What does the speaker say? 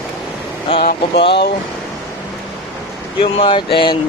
Cubao, Umart and